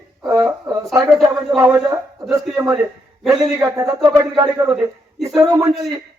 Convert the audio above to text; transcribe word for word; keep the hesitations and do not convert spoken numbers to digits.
अ, अ, सागर साहेबांच्या भावाच्या दसक्रियेमध्ये घडलेली घटना, दत्ता पाटील गाडेकर होते. ही सर्व मंडळी.